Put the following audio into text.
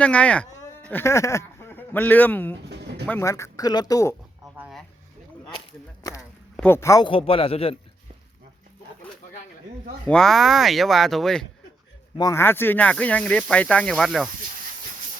ยังไงอ่ะ มันลืมไม่เหมือนขึ้นรถตู้ เอาฟังไง พวกเผาครบบ่ล่ะสุชน ว้ายอย่าว่าเถอะเว้ย มองหาซื้อยากคือหยังเด้ไปต่างจังหวัดแล้ว